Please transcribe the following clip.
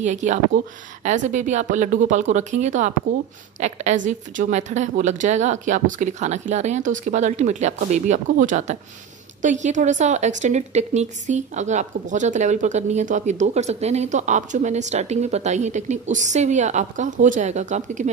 है कि आपको as a baby आप लड्डू गोपाल को रखेंगे तो आपको act as if जो मेथड है वो लग जाएगा कि आप उसके लिए खाना खिला रहे हैं, तो उसके बाद अल्टीमेटली आपका बेबी आपको हो जाता है। तो ये थोड़ा सा एक्सटेंडेड टेक्निक्स थी। अगर आपको बहुत ज़्यादा लेवल पर करनी है तो आप ये दो कर सकते हैं, नहीं तो आप जो मैंने स्टार्टिंग में बताई है टेक्निक उससे भी आपका हो जाएगा काम, क्योंकि मैं।